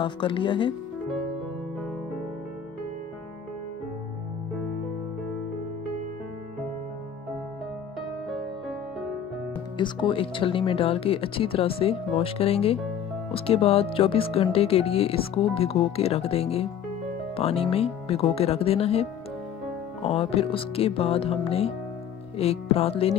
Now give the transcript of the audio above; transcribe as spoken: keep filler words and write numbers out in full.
साफ़ कर लिया है। इसको एक छलनी में डाल के अच्छी तरह से वॉश करेंगे। उसके बाद चौबीस घंटे के लिए इसको भिगो के रख देंगे, पानी में भिगो के रख देना है। और फिर उसके बाद हमने एक परात लेनी।